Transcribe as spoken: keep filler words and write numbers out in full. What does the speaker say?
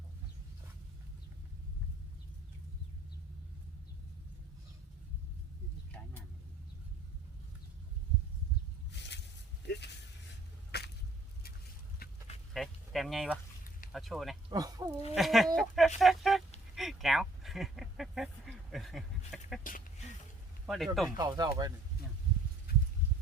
สายงาน เฮ้ยแต้มใหญ่ปะเอาโชว์หน่อย แก้ว ว่าได้ต้ม เข่าเศร้าไปนี่